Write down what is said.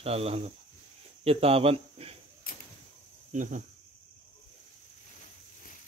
इंशाअल्लाह। ये तावन।